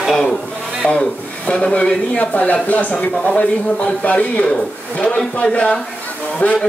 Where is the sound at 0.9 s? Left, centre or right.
Left.